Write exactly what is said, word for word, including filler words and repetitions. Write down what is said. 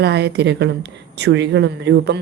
തിരകളും ചുഴികളും രൂപം.